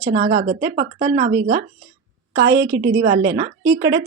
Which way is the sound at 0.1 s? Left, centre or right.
Right.